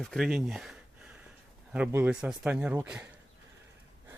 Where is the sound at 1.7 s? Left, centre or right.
Centre.